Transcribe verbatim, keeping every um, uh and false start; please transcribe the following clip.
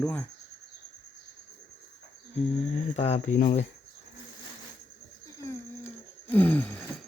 ดูฮะ อืมปลาพี่น้องเอ้ย